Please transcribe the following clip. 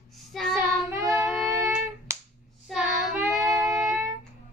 Summer, summer.